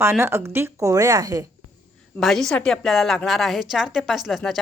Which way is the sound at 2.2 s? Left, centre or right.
Centre.